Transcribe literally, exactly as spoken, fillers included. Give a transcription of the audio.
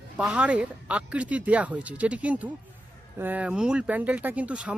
পাহাড়ের আকৃতি দেয়া হয়েছে, যেটি কিন্তু মূল প্যান্ডেলটা কিন্তু সামনে।